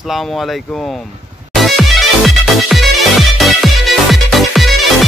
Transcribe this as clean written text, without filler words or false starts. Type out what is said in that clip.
আসসালামু আলাইকুম।